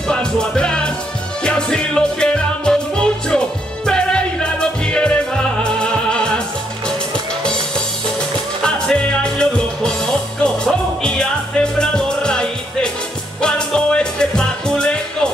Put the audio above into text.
Paso atrás, que así lo queramos mucho, Pereira lo quiere más. Hace años lo conozco y ha sembrado raíces. Cuando este patuleco.